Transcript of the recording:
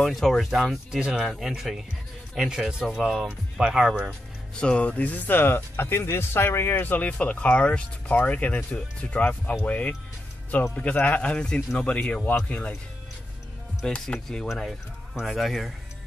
Going towards down Disneyland entrance of by Harbor. So this is the, I think this side right here is only for the cars to park and then to drive away. So because I haven't seen nobody here walking, like basically when I got here.